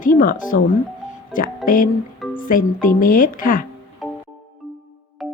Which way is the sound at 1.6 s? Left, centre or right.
Left.